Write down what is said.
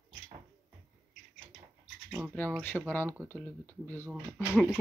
Он прям вообще баранку эту любит безумно.